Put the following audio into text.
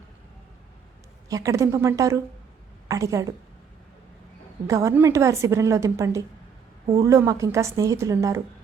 ఎక్కడ దింపమంటారు? అడిగాడు. గవర్నమెంట్ వారి శిబిరంలో దింపండి. ఊళ్ళో మాకింకా స్నేహితులున్నారు.